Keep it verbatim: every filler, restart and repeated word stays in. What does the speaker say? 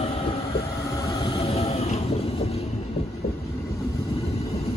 (no speech)